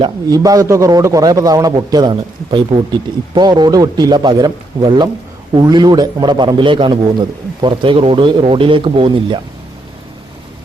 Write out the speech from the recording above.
ഈ ഭാഗത്തൊക്കെ റോഡ് കുറേ തവണ പൊട്ടിയതാണ്, പൈപ്പ് പൊട്ടിയിട്ട്. ഇപ്പോൾ റോഡ് പൊട്ടിയില്ല, പകരം വെള്ളം ഉള്ളിലൂടെ നമ്മുടെ പറമ്പിലേക്കാണ് പോകുന്നത്, പുറത്തേക്ക് റോഡിലേക്ക് പോകുന്നില്ല.